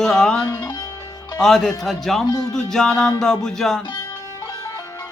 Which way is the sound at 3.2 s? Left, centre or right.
Centre.